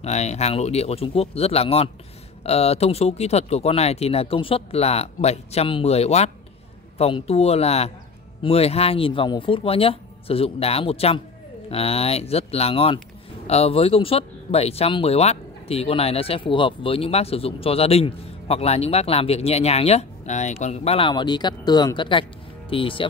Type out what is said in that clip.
Đấy, hàng nội địa của Trung Quốc rất là ngon. Thông số kỹ thuật của con này thì là công suất là 710W, vòng tua là 12.000 vòng một phút các bác nhé. Sử dụng đá 100. Đấy, rất là ngon. Với công suất 710W thì con này nó sẽ phù hợp với những bác sử dụng cho gia đình hoặc là những bác làm việc nhẹ nhàng nhé. Đấy, còn bác nào mà đi cắt tường, cắt gạch thì sẽ